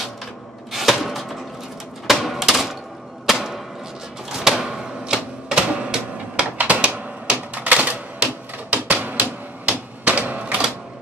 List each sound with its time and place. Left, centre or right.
0.7 s a sound: centre
2.0 s typewriter: centre
3.3 s arrow: centre
4.3 s typewriter: centre